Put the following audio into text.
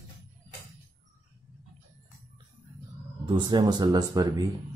दूसरे मुसल्लस पर भी।